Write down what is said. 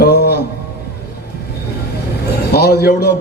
आज एवढं.